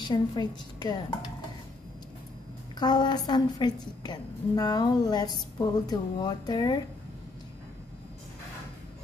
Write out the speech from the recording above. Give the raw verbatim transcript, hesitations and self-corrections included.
Fried chicken. Kalasan fried chicken. Now let's boil the water.